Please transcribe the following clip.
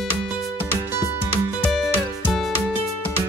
(no speech)